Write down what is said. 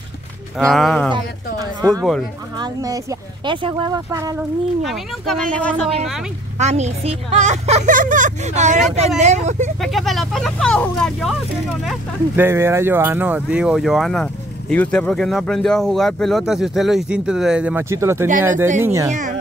Ah, fútbol. Ajá, me decía, ese juego es para los niños. A mí nunca me dijo eso mi mami. A mí sí. Ahora entendemos. Es que pelota no puedo jugar yo, siendo honesta. De veras, Joana, digo, Joana. ¿Y usted por qué no aprendió a jugar pelota si usted los instintos de machito los tenía desde niña?